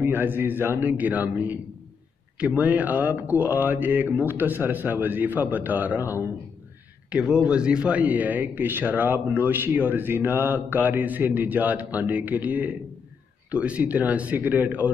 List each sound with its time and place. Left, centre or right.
0.0 s a man's voice: right
7.1 s a man's voice: centre